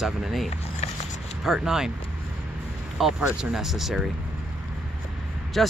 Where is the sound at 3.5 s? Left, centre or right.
Centre.